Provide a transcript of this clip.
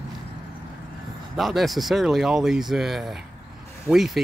Not necessarily all these Wi-Fi.